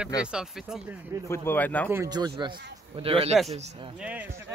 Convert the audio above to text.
Play some footy. Football right now. Call me George Best. With the George Best. relatives. Yeah.